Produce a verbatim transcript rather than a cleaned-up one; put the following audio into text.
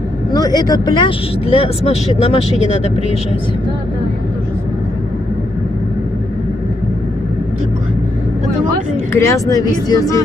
Но этот пляж для, с маши, на машине надо приезжать. Да, да, я тоже смотрю. Ой, у вас Грязно везде здесь.